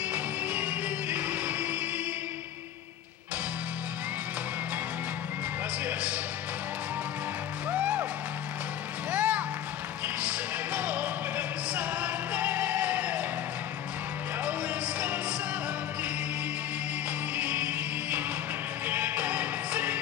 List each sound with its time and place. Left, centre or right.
0.1 s music: centre
7.7 s music: centre
9.1 s music: centre
17.4 s music: right